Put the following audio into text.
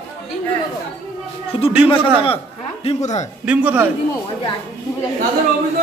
শুধু ডিম আর সাদা ভাত। ডিম কোথায়? ডিম কোথায়?